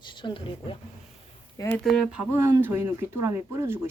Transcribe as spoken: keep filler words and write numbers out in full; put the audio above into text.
추천드리고요. 얘들 밥은 저희는 귀토라미 뿌려주고.